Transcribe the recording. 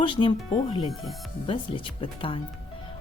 Кожнім погляді безліч питань.